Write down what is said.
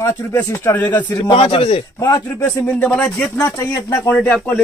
5 रुपए से स्टार्ट हो जाएगा सिर्फ 5 रुपए से। 5 रुपए से मिलने वाला है, जितना चाहिए इतना क्वालिटी आपको।